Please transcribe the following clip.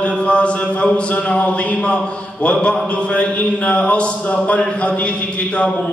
فاز فوزا عظيما. وبعد، فإن أصدق الحديث كتاب.